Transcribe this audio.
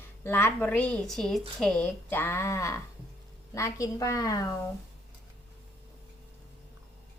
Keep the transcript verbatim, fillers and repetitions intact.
ราสเบอร์รี่ชีสเค้กจ้า น่ากินเปล่า?